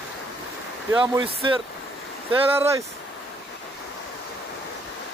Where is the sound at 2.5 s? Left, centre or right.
Centre.